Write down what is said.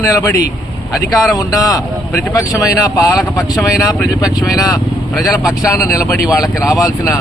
నిలబడి అధికారం ఉన్నా ప్రతిపక్షమైనా పాలక పక్షమైనా ప్రతిపక్షమైనా ప్రజల పక్షాన నిలబడి వాళ్ళకి రావాల్సిన.